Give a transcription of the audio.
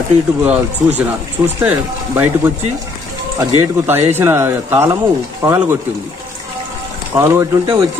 అటు ఇటు చూస్తే బయటకు వచ్చి ఆ గేటుకు వేసిన తాళము పగలగొట్టింది. పగలగొట్టి ఉంటే వచ్చి.